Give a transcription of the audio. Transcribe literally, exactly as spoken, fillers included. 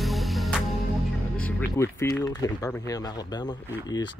This is Rickwood Field here in Birmingham, Alabama. It is